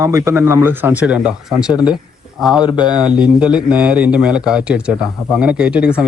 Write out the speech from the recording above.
ആകുമ്പോൾ ഇപ്പം തന്നെ നമ്മൾ സൺഷെയ്ഡ് കണ്ടോ, സൺഷെയ്ഡിന്റെ ആ ഒരു ലിൻഡൽ നേരെ ഇതിന്റെ മേലെ കാറ്റി അടിച്ചേട്ടാ. അപ്പോൾ അങ്ങനെ കയറ്റി അടിക്കുന്ന സമയത്ത്.